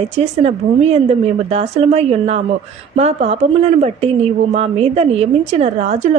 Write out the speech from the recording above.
దయచేసిన భూమి యందు మేము దాసులమై ఉన్నాము. మా పాపములను బట్టి నీవు మా మీద నియమించిన రాజుల.